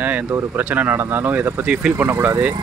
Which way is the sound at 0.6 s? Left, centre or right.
Right.